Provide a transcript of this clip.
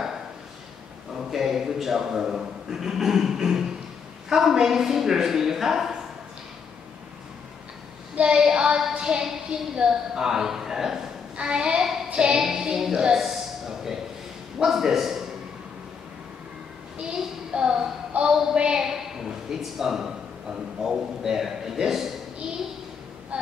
Okay, good job, Bruno. How many fingers do you have? They are 10 fingers. I have 10 fingers. Okay. What's this? It's an old bear. It's an old bear. And this? It's